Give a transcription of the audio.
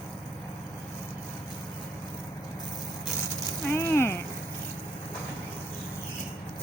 นี่